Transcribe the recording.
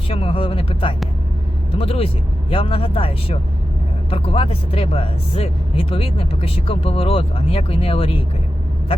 Чому головне питання. Тому, друзі, я вам нагадаю, що паркуватися треба з відповідним показчиком повороту, а ніякою не аварійкою. Так.